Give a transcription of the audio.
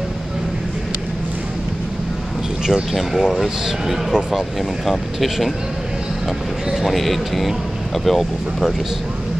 This is Joe Tambouris. We profiled him in competition 2018, available for purchase.